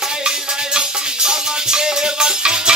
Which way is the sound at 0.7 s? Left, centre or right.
Right.